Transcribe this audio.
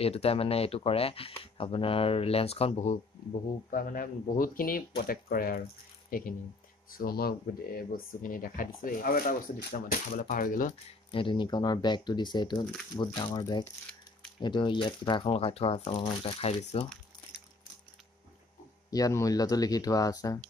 এই দুটাই মানে এইটো কৰে, আপোনাৰ লেন্সখন বহু পৰা মানে বহুতখিনি প্ৰটেক্ট কৰে আৰু সেইখিনি। চ' মই গোটেই বস্তুখিনি দেখাই দিছোঁ। আৰু এটা বস্তু দিছিলে, মই দেখাবলৈ পাহৰি গ'লোঁ। এইটো নিকনৰ বেগটো দিছে, এইটো বহুত ডাঙৰ বেগ। এইটো ইয়াত কিবা এখন লগাই থোৱা আছে, মই দেখাই দিছোঁ। ইয়াত মূল্যটো লিখি থোৱা আছে।